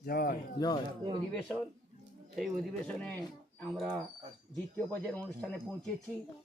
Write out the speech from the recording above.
অধিবেশন, সেই অধিবেশনে আমরা দ্বিতীয় পর্যায়ের অনুষ্ঠানে পৌঁছেছি।